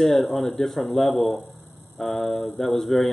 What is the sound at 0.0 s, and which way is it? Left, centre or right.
Speech, centre.